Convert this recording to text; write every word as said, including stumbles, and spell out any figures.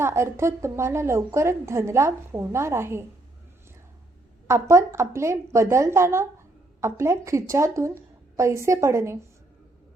अर्थ तुम्हाला लवकरच धनलाभ होणार आहे. आपण आपले बदलताना आपल्या खिशातून पैसे पडणे.